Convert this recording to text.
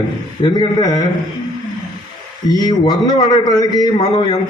ఎందుకంటే ఈ వర్ణం అడగటానికి మనం ఎంత